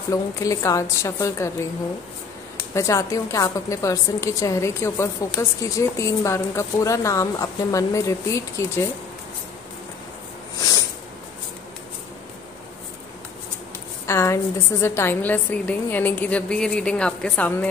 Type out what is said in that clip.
लोगों के लिए कार्ड शफल कर रही हूँ। मैं चाहती हूँ कि आप अपने पर्सन के चेहरे के ऊपर फोकस कीजिए, 3 बार उनका पूरा नाम अपने मन में रिपीट कीजिए। And this is a timeless reading, यानी कि जब भी ये रीडिंग आपके सामने